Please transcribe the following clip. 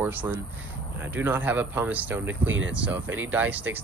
Porcelain, and I do not have a pumice stone to clean it, so if any dye sticks